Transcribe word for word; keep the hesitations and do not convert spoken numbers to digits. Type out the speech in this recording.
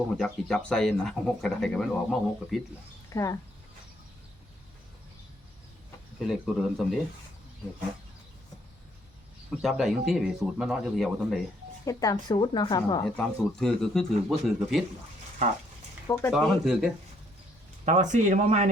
บ่รู้จักสิจับใส่นะ หกก็ได้ก็มันออกมาหกก็ผิดล่ะ ค่ะ เป็นเลขตัวเดินซำเด้เลขหกมันจับได้จังซี่ไปสูตรมันเนาะจะเที่ยวจังได เฮ็ดตามสูตรเนาะค่ะพ่อ เฮ็ดตามสูตรถือก็คือถือบ่ถือก็ผิดล่ะ ครับ ปกติ ตอนมันถือเด้ แต่ว่าสี่มามา